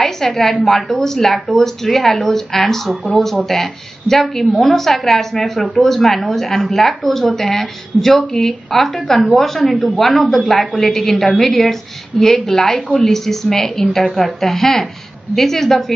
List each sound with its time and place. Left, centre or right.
0.0 s a woman's voice: centre